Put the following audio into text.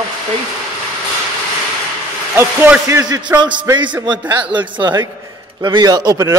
Space. Of course, here's your trunk space and what that looks like. Let me open it up.